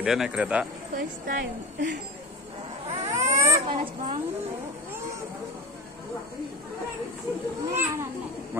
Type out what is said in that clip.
Dia naik kereta. First time. Panas banget. Ini mana, Nek?